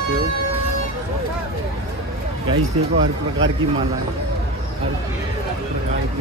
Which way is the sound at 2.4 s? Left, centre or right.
Right.